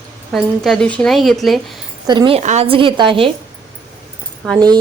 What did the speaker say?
पण त्या दिवशी नाही घेतले, तर मी आज घेत आहे. आणि.